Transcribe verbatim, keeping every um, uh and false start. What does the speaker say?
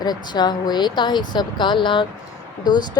रच्छा होए ताहि सब काला, दुष्ट।